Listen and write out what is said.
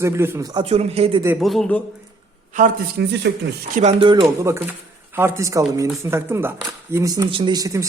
Çözebiliyorsunuz. Atıyorum HDD bozuldu. Hard diskinizi söktünüz. Ki bende öyle oldu. Bakın, hard disk aldım, yenisini taktım da. Yenisinin içinde işletim